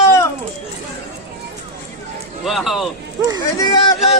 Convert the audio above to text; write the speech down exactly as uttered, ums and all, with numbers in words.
এদিকে আসো।